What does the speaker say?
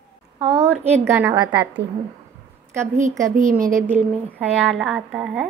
और एक गाना बताती हूँ, कभी कभी मेरे दिल में ख़याल आता है।